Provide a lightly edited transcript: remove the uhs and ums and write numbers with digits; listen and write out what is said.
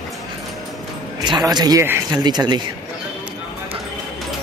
ચાલો જઈએ જલ્દી જલ્દી.